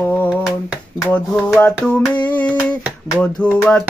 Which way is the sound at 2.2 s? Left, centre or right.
Centre.